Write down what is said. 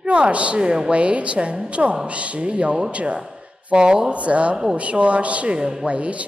若是微尘众实有者，佛则不说是微尘。